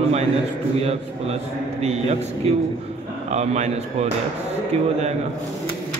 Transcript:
Minus 2x plus 3x cube और minus 4x cube हो जाएगा।